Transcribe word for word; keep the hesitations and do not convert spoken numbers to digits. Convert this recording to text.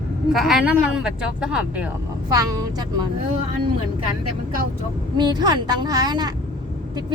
ก็ไอ้นั่นมันบัดจบแต่หอบเดียวฟังจัดมัน เออ อันเหมือนกันแต่มันเก้าจบ มีท่อนตังท้ายน่ะ